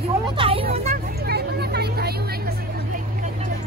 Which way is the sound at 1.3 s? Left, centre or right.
Right.